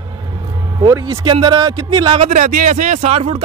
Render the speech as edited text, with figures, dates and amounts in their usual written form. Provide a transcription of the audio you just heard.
और इसके अंदर कितनी लागत रहती है? ऐसे 60 फुट।